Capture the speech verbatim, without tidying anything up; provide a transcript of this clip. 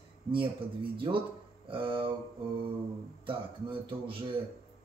Не подведет. Так, но это уже.